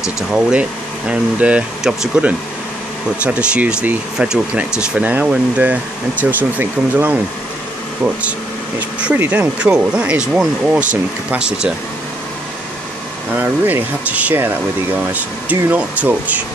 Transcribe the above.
To hold it, and job's a good one. But I just use the Federal connectors for now, and until something comes along. But it's pretty damn cool. That is one awesome capacitor, and I really had to share that with you guys. Do not touch.